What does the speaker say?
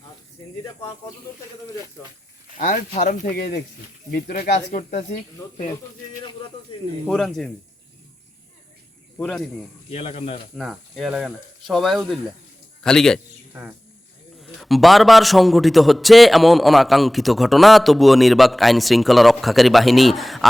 সিএনজিটা কত দূর থেকে তুমি দেখছো? আমি ফার্ম থেকেই দেখছি, ভিতরে কাজ করতেছি। পুরান সিএনজি, পুরান সিএনজি। না, এই এলাকা না, সবাই উদিল্লা। খালি গায়ে? হ্যাঁ। বারবার সংঘটিত হচ্ছে এমন অনাকাঙ্ক্ষিত ঘটনা, তবুও নির্বাক আইন শৃঙ্খলা রক্ষাকারী বাহিনী।